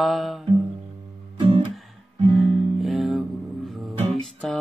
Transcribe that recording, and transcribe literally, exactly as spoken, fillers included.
Eu vou estar.